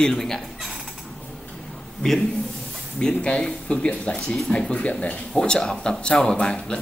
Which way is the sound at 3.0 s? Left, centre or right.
Centre.